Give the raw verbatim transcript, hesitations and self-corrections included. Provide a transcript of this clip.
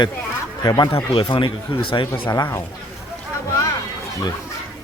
แถวบ้านท่าเปื่อยฝั่งนี้ก็คือไซภาษาลาว นี่.